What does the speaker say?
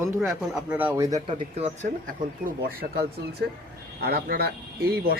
বন্ধুরা, এখন আপনারা ওয়েদারটা দেখতে পাচ্ছেন, এখন পুরো বর্ষাকাল চলছে। আর আপনারা এই